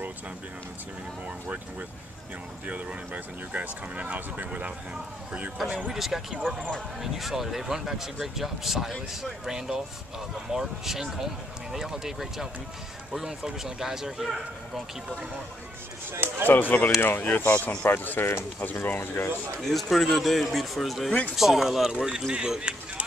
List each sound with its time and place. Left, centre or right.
2.6 s speech: right
5.6 s speech: centre
6.4 s speech: centre
7.0 s speech: centre
16.1 s speech: right
16.4 s speech: left
19.6 s speech: centre